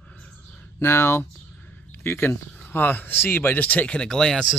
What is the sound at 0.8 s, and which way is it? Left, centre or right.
Speech, left.